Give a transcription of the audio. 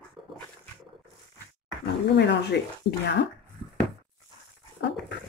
Donc, vous mélangez bien. Hop.